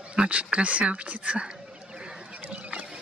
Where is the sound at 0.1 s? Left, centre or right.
Right.